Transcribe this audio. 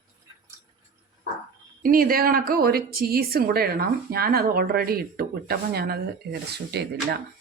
ഇനി ഇതേ കണക്ക് ഒരു ചീസും കൂടെ ഇടണം. ഞാനത് ഓൾറെഡി ഇട്ടപ്പോൾ ഞാനത് ഷൂട്ട് ചെയ്തില്ല.